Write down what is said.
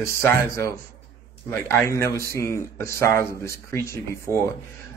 The size of, like, I never seen a size of this creature before.